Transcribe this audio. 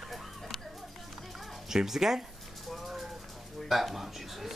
Dreams again. That much. It's